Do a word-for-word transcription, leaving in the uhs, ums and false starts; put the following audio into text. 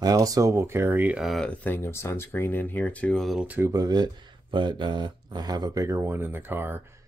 I also will carry a thing of sunscreen in here too, a little tube of it, but uh, I have a bigger one in the car.